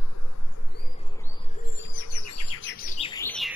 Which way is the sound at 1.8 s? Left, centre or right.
Left.